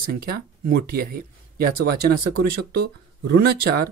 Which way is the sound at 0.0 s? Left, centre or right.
Right.